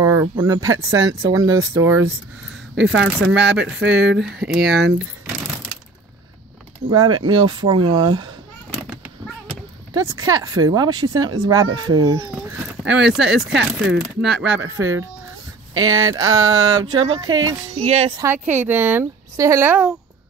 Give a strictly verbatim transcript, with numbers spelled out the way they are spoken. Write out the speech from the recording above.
Or one of the Petsense or one of those stores. We found some rabbit food and rabbit meal formula. That's cat food. Why was she saying it was rabbit food? Anyways, that is cat food, not rabbit food. And uh, gerbil cage. Yes, hi, Kaden. Say hello.